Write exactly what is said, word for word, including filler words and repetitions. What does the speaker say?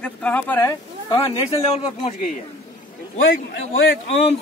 कहाँ पर है, कहाँ नेशनल लेवल पर पहुंच गई है। वो एक वो एक आम।